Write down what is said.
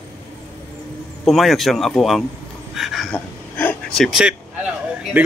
Pumayag siyang ako ang sip-sip. Ano, okay.